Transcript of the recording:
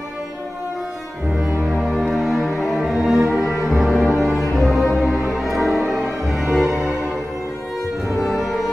(no speech)